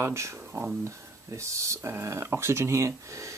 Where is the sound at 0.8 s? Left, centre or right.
Right.